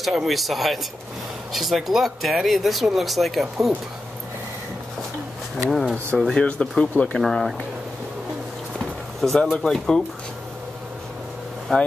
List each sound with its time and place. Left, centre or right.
0.1 s speech: centre
5.7 s speech: centre
6.1 s speech: centre
7.2 s speech: centre
8.7 s a sound: centre
9.4 s speech: centre
11.7 s speech: centre